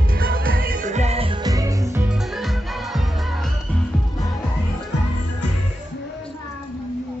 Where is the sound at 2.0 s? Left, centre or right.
Centre.